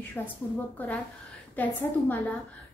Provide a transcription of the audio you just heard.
विश्वासपूर्वक कराल त्याचा तुम्हाला.